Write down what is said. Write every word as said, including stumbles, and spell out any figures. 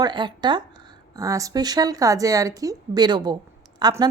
একটা স্পেশাল কাজে আর কি বেরোবো। আপনার।